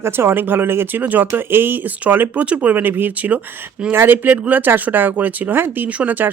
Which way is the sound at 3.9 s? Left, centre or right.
Right.